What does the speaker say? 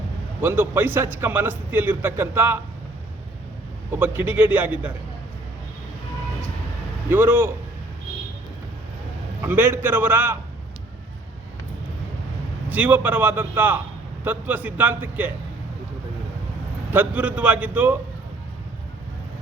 ಒಂದು ಪೈಶಾಚಿಕ ಮನಸ್ಥಿತಿಯಲ್ಲಿರ್ತಕ್ಕಂಥ ಒಬ್ಬ ಕಿಡಿಗೇಡಿಯಾಗಿದ್ದಾರೆ. ಇವರು ಅಂಬೇಡ್ಕರ್ ಅವರ ಜೀವಪರವಾದಂಥ ತತ್ವ ಸಿದ್ಧಾಂತಕ್ಕೆ ತದ್ವಿರುದ್ಧವಾಗಿದ್ದು.